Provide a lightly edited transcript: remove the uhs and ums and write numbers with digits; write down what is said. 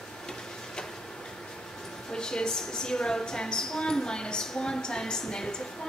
Which is 0 times 1 minus 1 times negative 1.